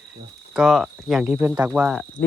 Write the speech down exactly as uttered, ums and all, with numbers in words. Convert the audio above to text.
ก็อย่างที่เพื่อนตักว่า